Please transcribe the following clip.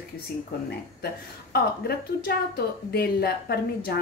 Cuisine Connect. Ho grattugiato del parmigiano.